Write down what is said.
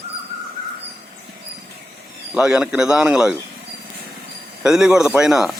లాగు వెనక్కి నిదానంగా లాగు, కదిలీకూడదు పైన.